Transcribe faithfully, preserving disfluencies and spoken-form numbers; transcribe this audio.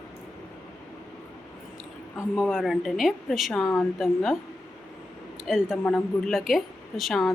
అమ్మవారు అంటేనే ప్రశాంతంగా వెళ్తాం మనం గుళ్ళకే ప్రశాంతంగా.